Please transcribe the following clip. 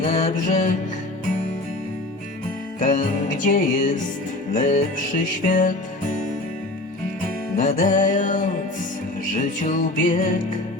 Na brzeg, tam gdzie jest lepszy świat, nadając życiu bieg.